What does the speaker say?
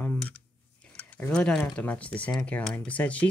I really don't have to much to say on Caroline. Besides, she